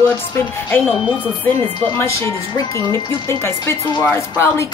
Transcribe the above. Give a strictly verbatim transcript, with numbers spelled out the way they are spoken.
Spit. Ain't no losers in this, but my shit is ricking. If you think I spit too hard, it's probably.